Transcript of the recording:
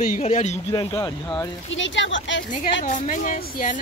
Ihiga rĩaringire ngari harĩa. Inaitangwa Nĩgetha ũmenye ciana.